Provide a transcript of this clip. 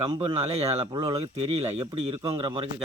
கம்புனாலே சில பிள்ளைகளுக்கு தெரியல எப்படி இருக்குங்கிற முறைக்கு.